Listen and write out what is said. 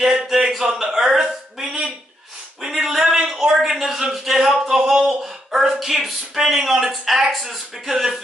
Dead things on the earth. We need living organisms to help the whole earth keep spinning on its axis, because if